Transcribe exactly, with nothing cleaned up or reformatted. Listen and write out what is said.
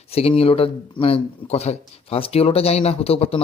Second ইয়েলোটার মানে কথায়। First ইয়েলোটা জানি না, হতেও পারতো না।